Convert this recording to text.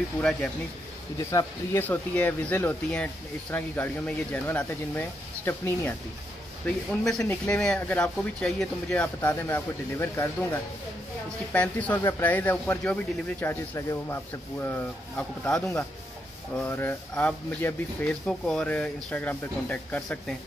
पूरा जैपनीज़, जिस तरह प्रियस होती है, विजल होती हैं, इस तरह की गाड़ियों में ये जेन्युइन आता है जिनमें स्टपनी नहीं आती, तो ये उनमें से निकले हुए हैं। अगर आपको भी चाहिए तो मुझे आप बता दें, मैं आपको डिलीवर कर दूंगा। इसकी 3500 रुपया प्राइस है, ऊपर जो भी डिलीवरी चार्जेस लगे वो मैं आपको बता दूंगा। और आप मुझे अभी फेसबुक और इंस्टाग्राम पे कांटेक्ट कर सकते हैं।